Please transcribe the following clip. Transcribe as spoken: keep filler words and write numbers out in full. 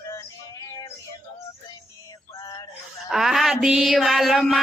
આ દિવાલમાં.